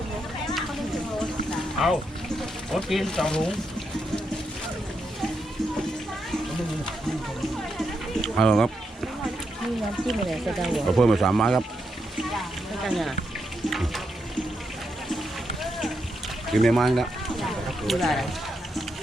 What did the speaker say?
เอา โอตีนสองถุง อร่อยครับ นี่น้ำจิ้มอะไรสะเดาเหรอ เอาเพิ่มมาสามไม้ครับ ไม่กันอ่ะ กินไม่ไม้แล้ว กี่บาทอ่ะ?